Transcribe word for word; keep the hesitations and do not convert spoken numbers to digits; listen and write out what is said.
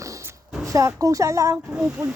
Sa, kung saan lang ako pumupunta.